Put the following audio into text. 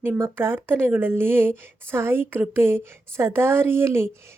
ನಿಮ್ಮ ಪ್ರಾರ್ಥನೆಗಳಲ್ಲಿಯೇ ಸಾಯಿ ಕೃಪೆ ಸದಾ ಹರಿಯಲಿ.